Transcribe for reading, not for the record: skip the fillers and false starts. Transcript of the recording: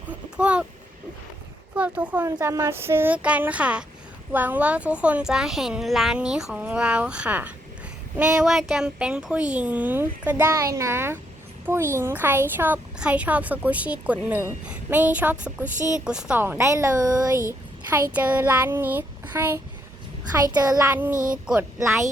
พวกทุกคนจะมาซื้อกันค่ะ หวังว่าทุกคนจะเห็นร้านนี้ของเราค่ะ ไม่ว่าจะเป็นผู้หญิงก็ได้นะ ผู้หญิงใครชอบสกุชี่กด1ไม่ชอบสกุชี่กด2ได้เลย ใครเจอร้านนี้กดไลค์